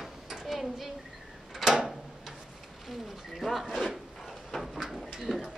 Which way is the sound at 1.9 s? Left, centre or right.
Centre.